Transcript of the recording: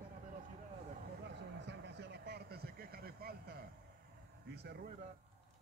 Para velocidad, Codazo en salva hacia la parte, se queja de falta y se rueda.